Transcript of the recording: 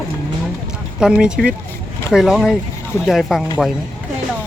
ตอนมีชีวิตเคยร้องให้คุณยายฟังบ่อยไหม เคยร้อง